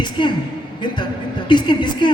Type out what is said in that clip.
ಡಿಸ್ಕ್ಯಾನ್ ಎಂತ? ಡಿಸ್ಕ್ಯಾನ್.